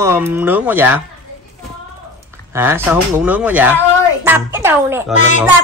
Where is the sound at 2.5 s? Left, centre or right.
Centre.